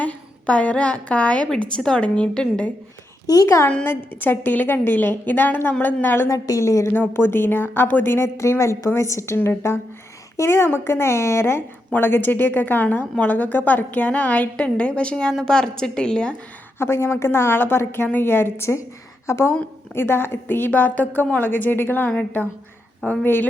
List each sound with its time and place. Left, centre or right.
0.0 s a woman's voice: centre
3.2 s a woman's voice: left
3.8 s a woman's voice: left
6.3 s a woman's voice: left
6.9 s a woman's voice: left; by 16.3 s centre
16.7 s a woman's voice: left